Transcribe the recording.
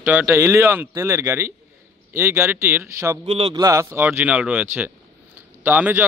Toyota Allion তেলের গাড়ি। এই গাড়িটির সবগুলো গ্লাস অরিজিনাল রয়েছে। তো আমি।